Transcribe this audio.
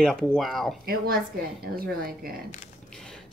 Up wow. It was good. It was really good.